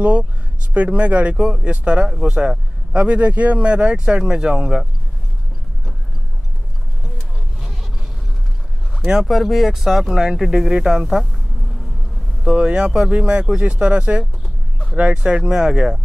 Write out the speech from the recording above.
Slow speed में गाड़ी को इस तरह घुसाया। अभी देखिए मैं राइट साइड में जाऊंगा, यहाँ पर भी एक sharp 90 degree turn था, तो यहाँ पर भी मैं कुछ इस तरह से राइट साइड में आ गया।